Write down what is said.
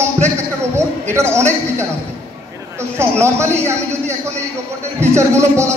Complex একটা robot, এটার অনেক ফিচার আছে। তো নর্মালি আমি যদি এখন এই রোবটের ফিচারগুলো বলা